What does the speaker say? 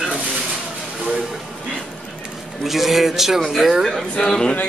We just here chilling, you heard? Mm-hmm.